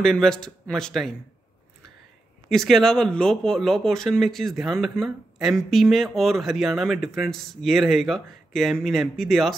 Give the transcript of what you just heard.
Invest much time. इसके अलावा law portion में एक चीज़ ध्यान रखना, एमपी में और हरियाणा में डिफरेंस ये रहेगा कि in MP they ask।